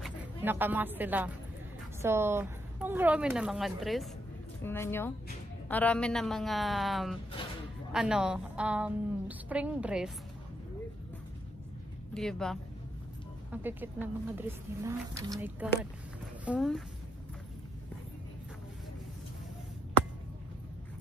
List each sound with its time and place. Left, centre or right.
0.0 s a woman's voice: centre
7.4 s a sound: centre
7.9 s a woman's voice: centre
12.1 s a woman's voice: centre